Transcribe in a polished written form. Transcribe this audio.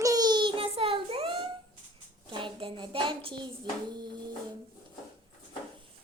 Nasıl oldu? Gerdan adam çizdim.